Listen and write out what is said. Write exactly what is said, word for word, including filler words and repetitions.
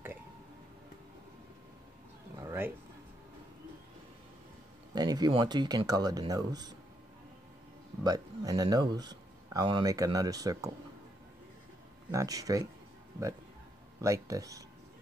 Okay. All right. Then if you want to, you can color the nose. But in the nose, I wanna make another circle. Not straight, but like this.